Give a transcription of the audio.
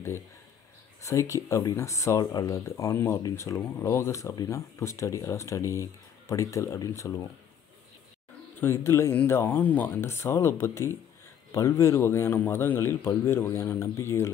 சைக்கி அப்படின்னா சால் அல்லது ஆன்மா அப்படின்னு சொல்லுவோம். லோகஸ் அப்படின்னா டு ஸ்டடி, அதாவது ஸ்டடியிங், படித்தல் அப்படின்னு சொல்லுவோம். ஸோ இதில் இந்த ஆன்மா, இந்த சாலை பற்றி பல்வேறு வகையான மதங்களில் பல்வேறு வகையான நம்பிக்கைகள்.